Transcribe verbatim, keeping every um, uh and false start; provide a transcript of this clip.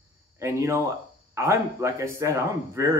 And you know, I'm, like I said, I'm very